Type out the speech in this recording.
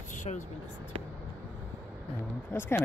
Shows we listen to. Oh, that's kind of.